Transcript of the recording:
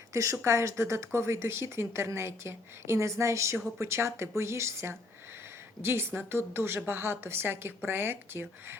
Ти шукаєш додатковий дохід в інтернеті і не знаєш, з чого почати, боїшся. Дійсно, тут дуже багато всяких проєктів.